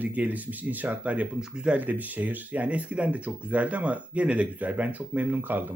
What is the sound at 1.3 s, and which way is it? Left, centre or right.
Speech, centre.